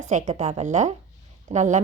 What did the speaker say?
சேர்க்க தேவையில்ல. நல்லா.